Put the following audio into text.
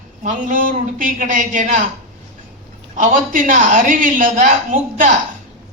ಮಂಗಳೂರು, ಉಡುಪಿ ಕಡೆ ಜನ ಅವತ್ತಿನ ಅರಿವಿಲ್ಲದ ಮುಗ್ಧ.